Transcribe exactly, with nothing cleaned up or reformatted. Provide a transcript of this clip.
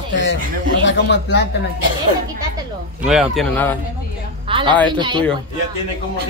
O sea, como el plátano. Ese, quítatelo. No, ya no tiene nada. Ah, esto es tuyo. Ya tiene como.